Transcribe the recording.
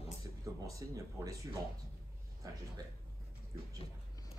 Donc c'est plutôt bon signe pour les suivantes. Enfin, j'espère. J'espère.